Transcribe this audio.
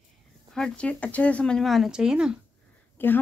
हर चीज़ अच्छे से समझ में आना चाहिए ना कि हम।